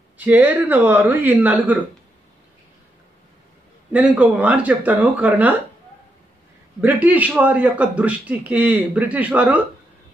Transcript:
చేరిన వారు ఈ నలుగురు. నేను ఇంకో మాట చెప్తాను కరుణ. బ్రిటిష్ వారి యొక్క దృష్టికి, బ్రిటిష్ వారు